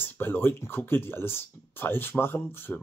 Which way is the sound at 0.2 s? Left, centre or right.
Left.